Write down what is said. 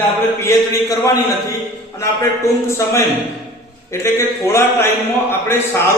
આપણે પીએચડી કરવાની નથી અને આપણે ટૂંક સમયમાં, એટલે કે થોડા ટાઈમમાં આપણે સારું.